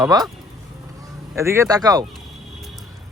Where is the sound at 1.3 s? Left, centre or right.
Centre.